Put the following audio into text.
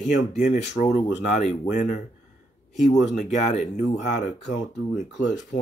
Him, Dennis Schroder was not a winner. He wasn't a guy that knew how to come through in clutch.